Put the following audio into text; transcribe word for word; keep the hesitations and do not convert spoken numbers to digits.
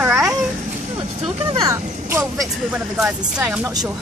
Eh? What are you talking about? Well, that's where one of the guys is staying. I'm not sure.